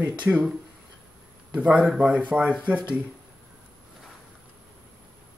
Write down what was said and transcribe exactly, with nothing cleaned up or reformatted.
Two divided by five fifty.